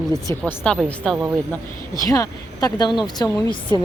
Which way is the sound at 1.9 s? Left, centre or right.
Centre.